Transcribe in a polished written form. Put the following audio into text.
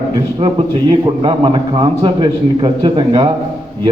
Disturb చేయకుండా మన concentration ఖచ్చితంగా.